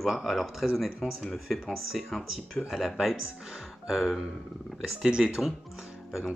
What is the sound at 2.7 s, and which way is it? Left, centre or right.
Speech, centre.